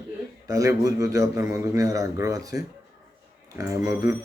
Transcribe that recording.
তাহলে বুঝবো যে আপনার মধু নেওয়ার আগ্রহ আছে। মধুর।